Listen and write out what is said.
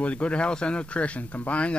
With good health and nutrition combined.